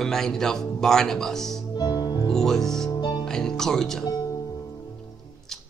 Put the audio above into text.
Reminded of Barnabas, who was an encourager.